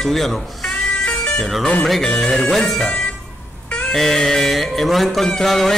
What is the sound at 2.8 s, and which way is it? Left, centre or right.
Speech, centre.